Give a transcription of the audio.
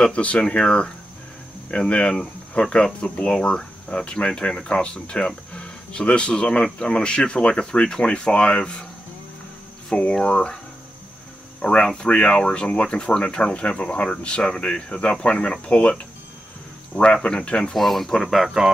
Set this in here and then hook up the blower to maintain the constant temp. So this is, I'm gonna shoot for like a 325 for around 3 hours. I'm looking for an internal temp of 170. At that point, I'm gonna pull it, wrap it in tin foil, and put it back on.